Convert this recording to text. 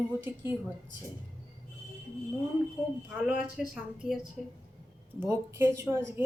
অনুভূতি কি হচ্ছে? মন খুব ভালো আছে, শান্তি আছে। ভোগ খেয়েছো আজকে?